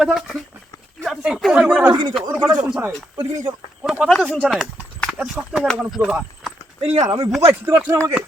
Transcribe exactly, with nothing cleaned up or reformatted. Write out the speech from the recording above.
ওদিকে নিয়ে চলো, ওদিকে নিয়ে চলো, শুনছে না। ওদিকে নিয়ে চলো। কোনো কথা তো শুনছে না, এত শক্ত হয়ে গেল কেন পুরো গা? এই নিয়ে আর আমি বুবাই, চিনতে পারছো না আমাকে?